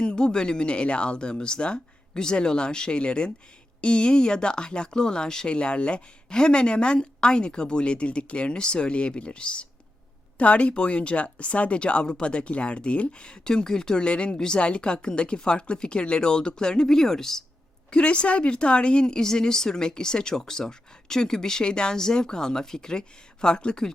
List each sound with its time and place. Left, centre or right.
0.0 s speech: left
17.9 s speech: left